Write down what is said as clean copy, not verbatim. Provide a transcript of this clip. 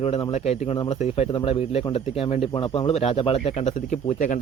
നമ്മളെ കയറ്റിക്കൊണ്ട് നമ്മളെ സേഫായിട്ട് നമ്മുടെ വീട്ടിലേക്ക് കൊണ്ടെത്തിക്കാൻ വേണ്ടി പോകണം. അപ്പോൾ നമ്മൾ രാജപാളയത്തെ കണ്ട സ്ഥിതിക്ക് പൂച്ചയെ കണ്ട.